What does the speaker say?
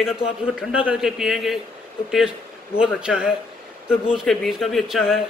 तो आप उसको ठंडा करके पिएंगे तो टेस्ट बहुत अच्छा है। तरबूज के बीज का भी अच्छा है।